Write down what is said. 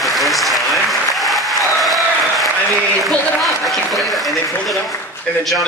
The first time. I mean, Pulled it off. I can't believe it. And they pulled it off. And then John.